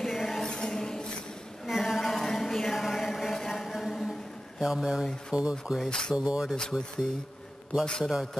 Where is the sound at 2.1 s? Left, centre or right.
Centre.